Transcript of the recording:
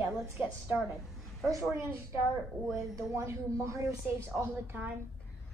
Yeah, let's get started. First, we're going to start with the one who Mario saves all the time.